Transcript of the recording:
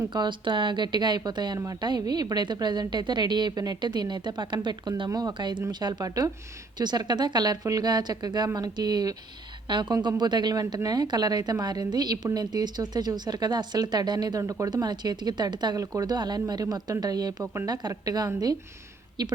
ఇంకాస్త గట్టిగా అయిపోతాయి అనమాట ఇవి. ఇప్పుడైతే ప్రజెంట్ అయితే రెడీ అయిపోయినట్టే. దీన్ని అయితే పక్కన పెట్టుకుందాము ఒక 5 నిమిషాల పాటు. చూసారు కదా, కలర్ఫుల్గా చక్కగా మనకి కుంకుమ పువ్వు తగిలిన వెంటనే కలర్ అయితే మారింది. ఇప్పుడు నేను తీసి చూస్తే చూసారు కదా, అస్సలు తడి అనేది ఉండకూడదు, మన చేతికి తడి తగలకూడదు. అలానే మరి మొత్తం డ్రై అయిపోకుండా కరెక్ట్గా ఉంది. ఇప్పుడు.